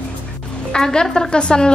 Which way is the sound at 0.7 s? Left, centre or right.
Centre.